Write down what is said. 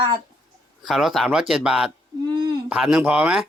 ท ค่ารถ307 บาท อืม 1,000พอไหม